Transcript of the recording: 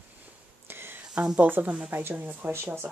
Both of them are by Joni McCoy. She also